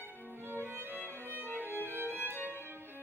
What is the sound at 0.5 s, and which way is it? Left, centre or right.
Violin, right.